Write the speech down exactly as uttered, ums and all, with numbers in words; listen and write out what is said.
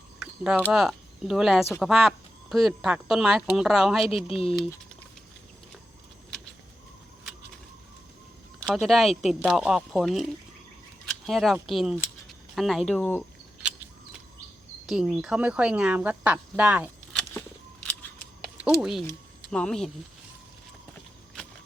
เราก็ดูแลสุขภาพพืชผักต้นไม้ของเราให้ดีๆ เขาจะได้ติดดอกออกผล ให้เรากิน อันไหนดู กิ่งเขาไม่ค่อยงามก็ตัดได้ อุ้ย มองไม่เห็น